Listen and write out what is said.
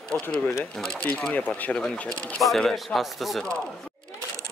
Oturur böyle. Keyfini yapar, şarabını içer. Sever, hastası.